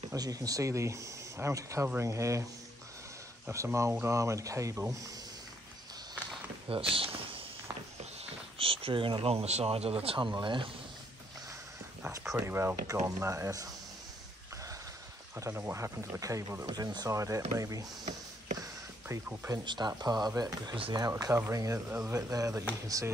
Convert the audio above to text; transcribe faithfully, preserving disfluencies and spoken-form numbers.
As you can see, the outer covering here of some old armoured cable that's strewn along the side of the tunnel here. That's pretty well gone, that is. I don't know what happened to the cable that was inside it. Maybe people pinched that part of it, because the outer covering of it there that you can see.